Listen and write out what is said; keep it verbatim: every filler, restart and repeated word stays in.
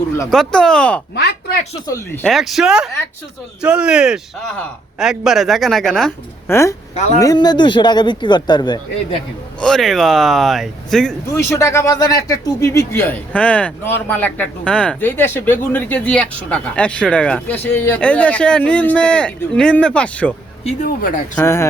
কত? মাত্র একশো চল্লিশ। একশো একশো চল্লিশ। চল্লিশ। হ্যাঁ। একবারে দেখা না কেনা, হ্যাঁ, নিম্নে দুশো টাকা বিক্রি করতে পারবে। এই দেখেন। ওরে ভাই, দুইশো টাকা বাজারে একটা টুপি বিক্রি হয়। হ্যাঁ, নরমাল একটা টুপি। হ্যাঁ। যেই দেশে বেগুনের কেজি একশো টাকা, একশো টাকা, দেশে এই দেশে নিম্নে নিম্নে পাঁচশো। কি দেবো বেটা? হ্যাঁ হ্যাঁ।